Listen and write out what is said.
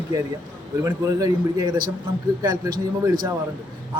നിൽക്കാതിരിക്കാം. ഒരു മണിക്കൂർ കഴിയുമ്പോഴേക്കും ഏകദേശം നമുക്ക് കാൽക്കുലേഷൻ ചെയ്യുമ്പോൾ വെളിച്ചാവാറുണ്ട്. ആ.